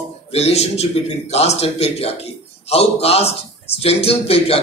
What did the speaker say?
Relationship between caste and patriarchy, how caste strengthens patriarchy.